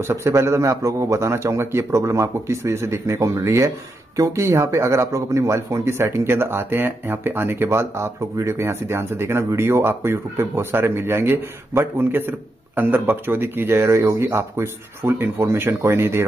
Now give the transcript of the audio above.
सबसे पहले तो मैं आप लोगों को बताना चाहूंगा कि ये प्रॉब्लम आपको किस वजह से देखने को मिल रही है, क्योंकि यहाँ पे अगर आप लोग अपनी मोबाइल फोन की सेटिंग के अंदर आते हैं, यहाँ पे आने के बाद आप लोग वीडियो को यहाँ से ध्यान से देखना। वीडियो आपको यूट्यूब पे बहुत सारे मिल जाएंगे, बट उनके सिर्फ अंदर बकचोदी की जा रही होगी, आपको इस फुल इन्फॉर्मेशन कोई नहीं दे रहा।